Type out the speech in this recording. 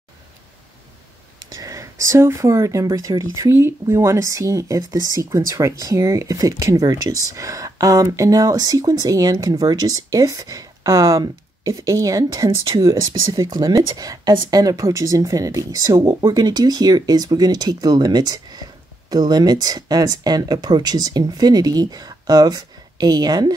So for number 33, we want to see if the sequence right here, if it converges. And now a sequence AN converges if AN tends to a specific limit as n approaches infinity. So what we're going to do here is we're going to take the limit as n approaches infinity of AN.